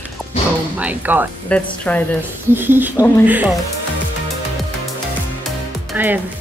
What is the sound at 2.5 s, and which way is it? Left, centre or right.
Speech, centre.